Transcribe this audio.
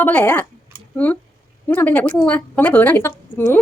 อแหลอ่ะ หืม นี่ทำเป็นแบบอุ้ยกลัวพอแม่เผลอนะเห็นสัก